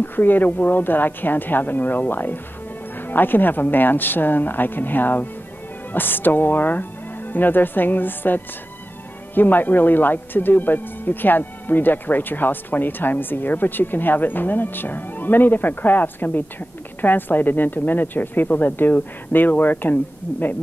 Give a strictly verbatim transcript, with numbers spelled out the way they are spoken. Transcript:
Create a world that I can't have in real life. I can have a mansion, I can have a store. You know, there are things that you might really like to do, but you can't redecorate your house twenty times a year, but you can have it in miniature. Many different crafts can be tr- translated into miniatures. People that do needlework can